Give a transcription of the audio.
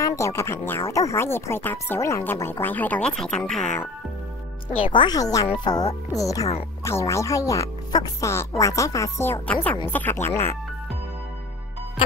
單調嘅朋友都可以配搭少量嘅玫瑰去到一齊浸泡。如果係孕婦、兒童、脾胃虛弱、腹瀉或者發燒，咁就唔適合飲啦。